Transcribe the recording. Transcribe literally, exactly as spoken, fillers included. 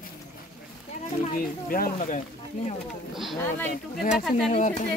ବିହା ହେଲୁ ନା କାଇଁ?